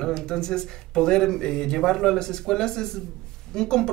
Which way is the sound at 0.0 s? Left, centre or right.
Centre.